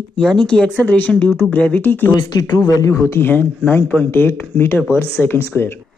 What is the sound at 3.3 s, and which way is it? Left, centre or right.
Speech, left.